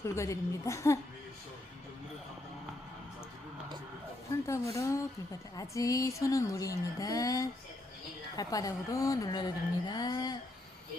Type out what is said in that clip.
긁어드립니다. 손톱으로 긁어드립니다. 아직 손은 무리입니다. 발바닥으로 눌러드립니다.